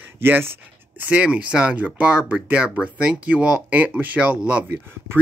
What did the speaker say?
Yes, Sammy, Sandra, Barbara, Deborah, thank you all. Aunt Michelle, love you.